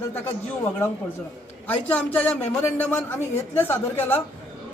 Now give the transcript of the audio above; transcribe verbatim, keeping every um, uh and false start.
जाल्यार ताका जीव वगडावंक पडचो ना. आयच्या आमच्या ह्या मेमोरेंडमान आमी इतलें सादर केलां.